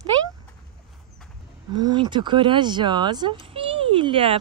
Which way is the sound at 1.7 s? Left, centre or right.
Centre.